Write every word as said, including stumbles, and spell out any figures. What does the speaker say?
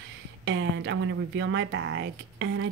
And I'm gonna reveal my bag, and I